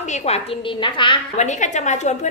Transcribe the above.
ดีกว่ากินดินนะคะ วันนี้ก็จะมาชวนเพื่อน